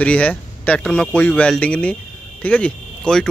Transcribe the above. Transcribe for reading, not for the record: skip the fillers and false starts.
है। ट्रैक्टर में कोई वेल्डिंग नहीं, ठीक है जी, कोई।